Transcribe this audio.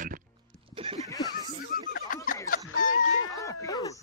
Yes. Obviously.